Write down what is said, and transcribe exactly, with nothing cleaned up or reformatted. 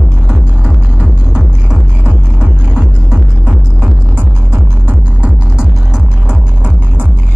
(no speech)